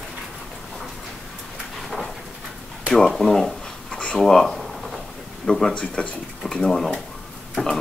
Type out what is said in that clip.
今日はこの服装は6月1日沖縄の。